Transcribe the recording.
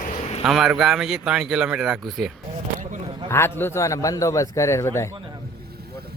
અમારું ગામ હજી 3 કિલોમીટર આખું છે. હાથ લૂછવાનો બંદોબસ્ત કરે છે બધા.